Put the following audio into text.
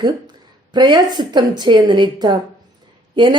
பிராயச்சித்தம் செய்ய நினைத்தார்.